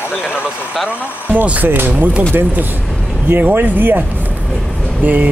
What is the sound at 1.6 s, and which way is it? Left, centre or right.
Speech, right.